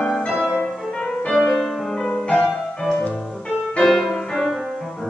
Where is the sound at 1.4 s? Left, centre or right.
Centre.